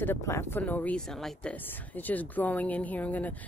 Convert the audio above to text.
The plant for no reason like this. It's just growing in here. I'm gonna